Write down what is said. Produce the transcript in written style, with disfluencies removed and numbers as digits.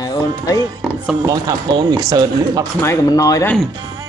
អូនអីសុំបងថាបងវាខ្សើតបត់ខ្មែរក៏មិនណយដែរ។